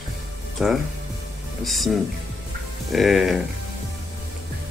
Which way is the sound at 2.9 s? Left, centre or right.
Centre.